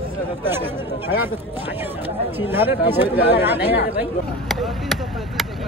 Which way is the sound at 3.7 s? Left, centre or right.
Left.